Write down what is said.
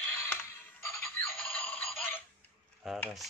Para.